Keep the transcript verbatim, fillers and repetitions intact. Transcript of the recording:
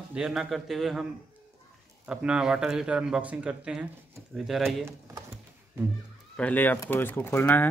देर ना करते हुए हम अपना water heater unboxing करते हैं। तो इधर आइए, पहले आपको इसको खोलना है।